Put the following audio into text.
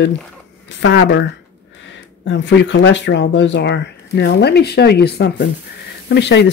Fiber for your cholesterol, those are. Now, let me show you something. Let me show you the